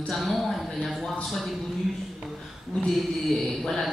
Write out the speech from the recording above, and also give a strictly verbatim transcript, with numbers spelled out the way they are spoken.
Notamment, il va y avoir soit des bonus ou des, des, voilà,